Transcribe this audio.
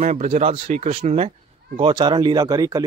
में ब्रजराज श्री कृष्ण ने गौचारण लीला करी। कल।